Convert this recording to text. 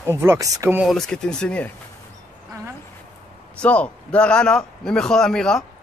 Un vlogs como los que te enseñé. Ajá. So, där Ana, mi mejor amiga.